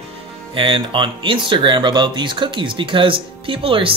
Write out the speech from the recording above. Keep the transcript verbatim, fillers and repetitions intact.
and on Instagram about these cookies because people are